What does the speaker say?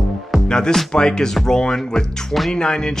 Now this bike is rolling with 29-inch